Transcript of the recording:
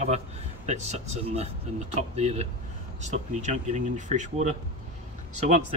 Cover that sits in the top there to stop any junk getting into fresh water. So once